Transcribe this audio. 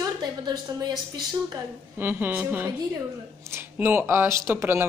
Потому что, ну, я спешил как бы, все уходили уже. Ну, а что про